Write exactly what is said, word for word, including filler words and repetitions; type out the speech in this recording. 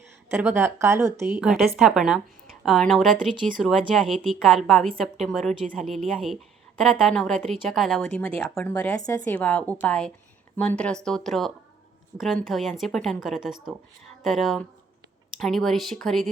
तर बघा, काल होती घटस्थापना. नवरात्रीची सुरुवात जी आहे ती काल बावीस सप्टेंबर रोजी झालेली आहे. तर आता नवरात्रीच्या कालावधीमध्ये आपण बऱ्याचशा सेवा, उपाय, मंत्र, स्तोत्र, ग्रंथ यांचे पठण करत असतो. तर आणि बरीचशी खरेदी.